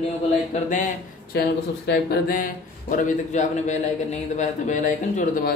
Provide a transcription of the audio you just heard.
Video को like कर दें, चैनल को सब्सक्राइब कर दें और अभी तक जो आपने बेल आइकन नहीं दबाया तो बेल आइकन जरूर दबा।